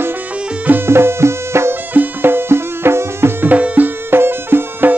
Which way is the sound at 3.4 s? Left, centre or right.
Right.